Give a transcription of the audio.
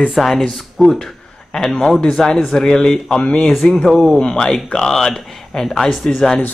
Design is good and mouth design is really amazing. Oh my god. And eyes design is